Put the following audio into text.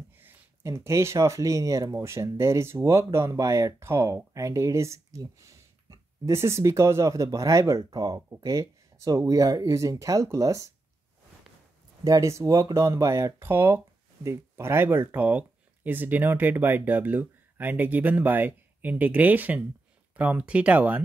In case of linear motion, there is work done by a torque, and this is because of the variable torque. Okay, so we are using calculus, that is work done by a torque. The variable torque is denoted by W and given by integration from theta 1.